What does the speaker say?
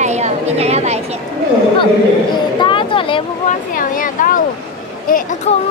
ရောပညာရပါရဲ့ရှင်။ ဟုတ် တားတော့လေ ဘွားဘွားဆရာရတားကိုအကုန်